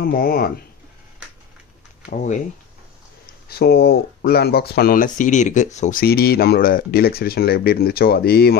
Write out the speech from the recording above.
On. Okay, so உள்ள unbox பண்ணோன்னே CD இருக்குது. ஸோ சிடி நம்மளோட டீலக்ஸ் எடிஷனில் எப்படி இருந்துச்சோ அதே.